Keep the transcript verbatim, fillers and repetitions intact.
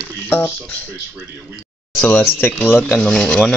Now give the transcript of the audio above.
up. So let's take a look on one.